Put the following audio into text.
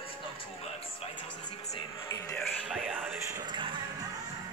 Oktober 2017 in der Schleyerhalle Stuttgart.